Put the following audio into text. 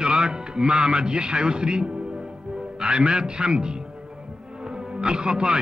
اشتراك مع مديحة يسري، عماد حمدي، الخطايا.